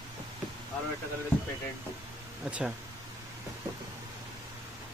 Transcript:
আরো একটা কালার আছে পেটেন্ট। আচ্ছা।